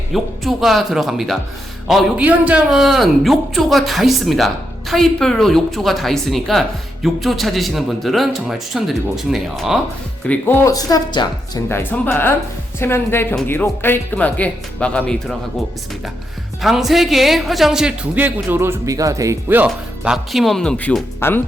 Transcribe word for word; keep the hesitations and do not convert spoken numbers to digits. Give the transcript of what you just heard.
욕조가 들어갑니다. 어, 여기 현장은 욕조가 다 있습니다. 타입별로 욕조가 다 있으니까 욕조 찾으시는 분들은 정말 추천드리고 싶네요. 그리고 수납장, 젠다이 선반, 세면대 변기로 깔끔하게 마감이 들어가고 있습니다. 방 세 개, 화장실 두 개 구조로 준비가 되어 있고요. 막힘없는 view, 안